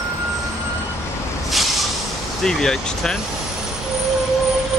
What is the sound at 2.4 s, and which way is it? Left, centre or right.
Speech, centre.